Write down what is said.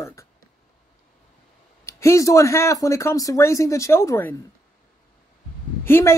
He's doing half when it comes to raising the children. He may